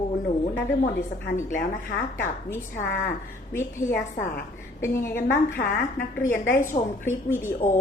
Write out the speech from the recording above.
หนูนฤมลดิษพันธ์อีกแล้วนะคะ กับวิชาวิทยาศาสตร์ เป็นยังไงกันบ้างคะ นักเรียนได้ชมคลิปวิดีโอ